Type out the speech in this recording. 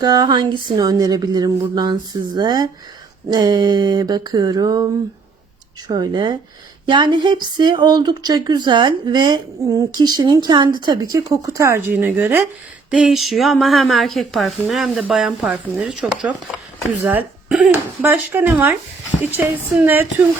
Hangisini önerebilirim buradan size? Bakıyorum. Şöyle. Yani hepsi oldukça güzel ve kişinin kendi tabii ki koku tercihine göre değişiyor. Ama hem erkek parfümleri hem de bayan parfümleri çok çok güzel. Başka ne var? İçerisinde tüm